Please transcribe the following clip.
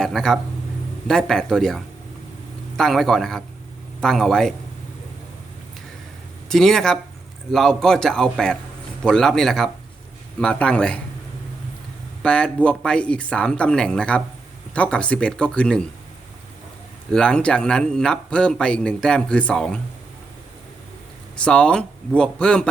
นะครับ ได้ 8 ตัวเดียว ตั้งไว้ก่อนนะครับ ตั้งเอาไว้ ทีนี้นะครับ เราก็จะเอา 8 ผลลัพธ์นี่แหละครับ มาตั้งเลย 8 บวกไปอีก 3 ตำแหน่งนะครับ เท่ากับ 11 ก็คือ 1 หลังจากนั้นนับเพิ่มไปอีก 1 แต้มคือ 2 2 บวกเพิ่มไป